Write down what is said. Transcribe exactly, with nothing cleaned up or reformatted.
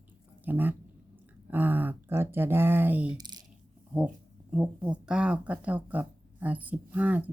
ใช่ไหม อ่าก็จะได้ หก หกบวกเก้าก็เท่ากับอ่าสิบห้า